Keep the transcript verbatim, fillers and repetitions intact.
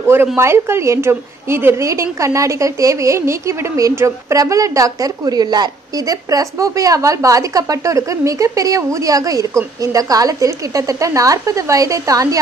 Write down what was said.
ஒரு மைல்கல் என்றும் இது ரீடிங் கண்ணாடிகள் தேவையை நீக்கிவிடும் என்றும் பிரபல டாக்டர் கூறியுள்ளார். இது பிரஸ்போபியாவால் பாதிக்கப்பட்டோருக்கு மிகப்பெரிய ஊதியாக இருக்கும். இந்த காலத்தில் கிட்டத்தட்ட நாற்பது வயதை தாண்டிய.